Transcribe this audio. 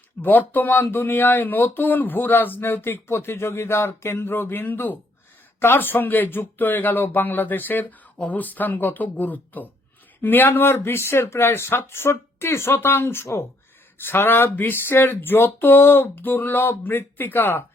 বর্তমান দুনিয়ায় নতুন ভূ রাজনৈতিক প্রতিযোগিতার কেন্দ্রবিন্দু, তার সঙ্গে যুক্ত হয়ে গেল বাংলাদেশের অবস্থানগত গুরুত্ব। মিয়ানমার বিশ্বের প্রায় 67% সারা বিশ্বের যত দুর্লভ মৃত্তিকা।